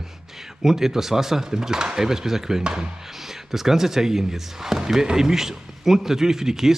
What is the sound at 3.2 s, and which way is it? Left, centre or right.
A man's voice, centre.